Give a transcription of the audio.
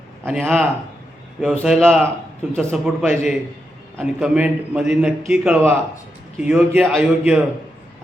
आणि हा व्यवसायाला तुमचा सपोर्ट पाहिजे आणि कमेंटमध्ये नक्की कळवा की योग्य अयोग्य.